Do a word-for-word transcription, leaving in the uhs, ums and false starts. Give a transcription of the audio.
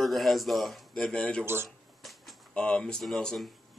Has the, the advantage over uh, Mister Nelson.